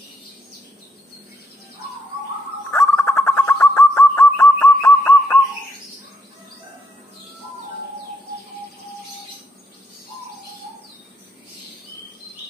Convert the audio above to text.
(no speech)